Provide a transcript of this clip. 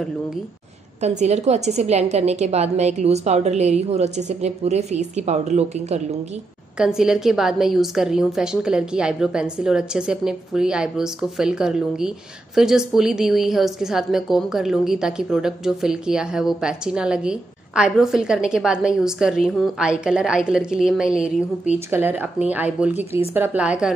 कर लूँगी। कंसीलर को अच्छे से ब्लेंड करने के बाद मैं एक लूज़ पाउडर ले रही हूँ और अच्छे से अपने पूरे फेस की पाउडर लॉकिंग कर लूँगी। कंसीलर के बाद मैं यूज़ कर रही हूँ फैशन कलर की आईब्रो पेंसिल और अच्छे से अपने पूरी आईब्रोज को फिल कर लूँगी। फिर जो स्पूली दी हुई है उसके साथ मैं कोम कर लूँगी ताकि प्रोडक्ट जो फिल किया है वो पैची ना लगे। आईब्रो फिल करने के बाद मैं यूज़ कर रही हूँ आई कलर। आई कलर के लिए मैं ले रही हूँ पीच कलर, अपनी आई बॉल की क्रीज पर अप्लाई कर।